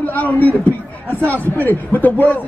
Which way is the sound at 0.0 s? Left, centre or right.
Left.